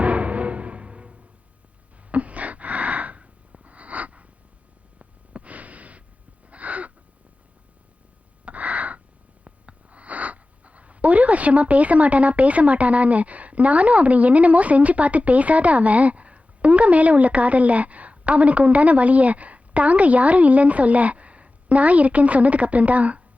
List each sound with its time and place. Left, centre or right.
0.0 s music: right
2.0 s gasp: right
4.9 s snort: right
6.5 s a sound: right
8.4 s a sound: right
9.4 s speech: right